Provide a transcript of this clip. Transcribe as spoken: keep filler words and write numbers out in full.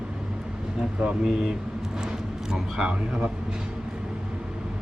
แล้วก็มีหอมขาวนี่ครับ